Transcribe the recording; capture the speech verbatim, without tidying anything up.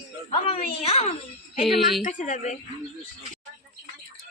ও মামি, ও মামি, এটা মার কাছে যাবে।